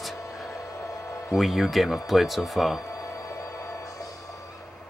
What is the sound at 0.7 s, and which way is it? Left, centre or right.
Music, left.